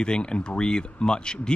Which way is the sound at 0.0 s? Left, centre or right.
Left.